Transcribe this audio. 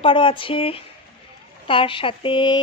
আছে, তার সাথে।